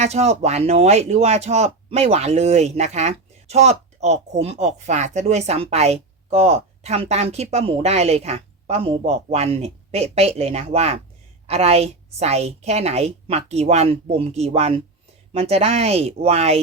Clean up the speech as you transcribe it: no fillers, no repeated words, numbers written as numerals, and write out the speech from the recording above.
ถ้าชอบหวานน้อยหรือว่าชอบไม่หวานเลยนะคะ ชอบออกขมออกฝาดซะด้วยซ้ำไป ก็ทำตามคลิปป้าหมูได้เลยค่ะ ป้าหมูบอกวันเนี่ยเป๊ะๆเลยนะว่า อะไรใส่แค่ไหนหมักกี่วันบ่มกี่วัน มันจะได้ไวน์